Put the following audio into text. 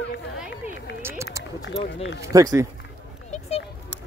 Hi, baby. What's your dog's name? Pixie. Pixie.